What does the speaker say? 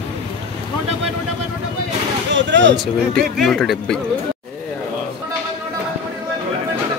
170, 170.